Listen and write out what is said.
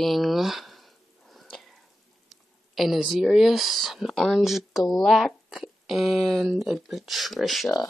An Azarius, an Orange Glack, and a Patricia.